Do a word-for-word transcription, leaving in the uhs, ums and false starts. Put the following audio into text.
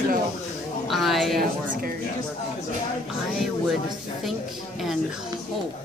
I I would think and hope.